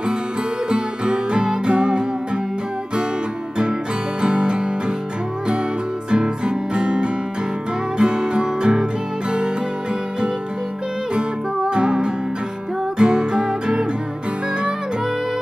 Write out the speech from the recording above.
僕はこの手伸ばして空に進み、風を受けて生きてゆこう。どこかでまたね。